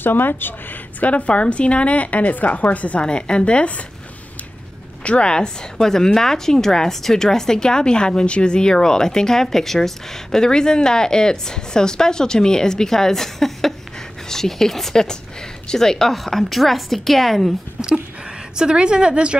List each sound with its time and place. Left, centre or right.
0.0 s speech: left
1.0 s a woman's voice: left
3.0 s speech: left
5.0 s a woman's voice: left; by 17.6 s centre
18.6 s a woman's voice: right